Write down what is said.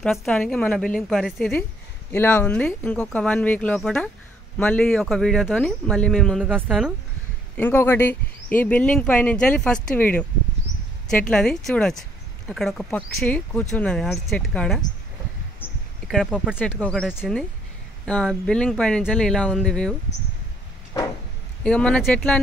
ప్రస్తుతానికి మన బిల్డింగ్ పరిస్థితి ఇలా ఉంది. ఇంకొక 1 వీక్ లోపల మళ్ళీ ఒక వీడియోతోని మళ్ళీ మేము ముందుకు వస్తాను. ఇంకొకటి, ఈ బిల్డింగ్ పైనుంచి ఫస్ట్ వీడియో చెట్లది చూడొచ్చు. అక్కడ ఒక పక్షి కూర్చున్నది అరటి చెట్టు కాడ. ఇక్కడ పొప్పటి చెట్టుకు ఒకటి వచ్చింది. బిల్డింగ్ పైనుంచి ఇలా ఉంది వ్యూ. ఇక మన చెట్ల.